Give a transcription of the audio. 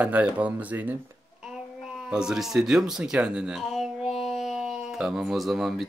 Daha yapalım mı Zeynep? Evet. Hazır hissediyor musun kendini? Evet. Tamam o zaman bir.